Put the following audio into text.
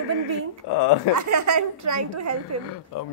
Human being. I am trying to help him.